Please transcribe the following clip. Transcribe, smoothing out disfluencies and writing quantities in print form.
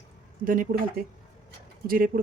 धनेपूड घालते, जिरेपूड.